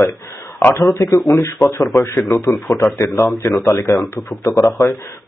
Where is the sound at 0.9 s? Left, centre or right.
Left.